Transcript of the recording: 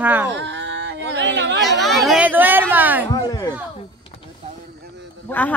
Ajá. No se duerman. Ajá.